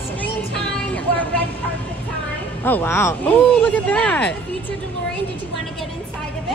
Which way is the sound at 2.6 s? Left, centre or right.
Centre.